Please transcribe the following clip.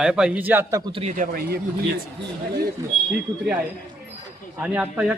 आहे पहा, ही जी आत्ता कुत्री येते बघा, ही एक कुत्री, ही कुत्री आहे. आणि आत्ता या.